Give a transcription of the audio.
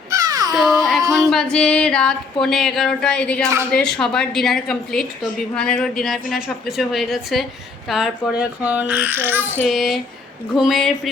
তো এখন বাজে রাত 10:45। এদিকে আমাদের সবার ডিনার কমপ্লিট। তো বিভানেরও ডিনার ফিনার সব কিছু হয়ে গেছে। তারপরে এখন চলছে ঘুমের।